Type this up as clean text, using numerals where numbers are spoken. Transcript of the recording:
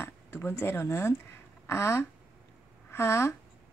두 번째로는 아, 하,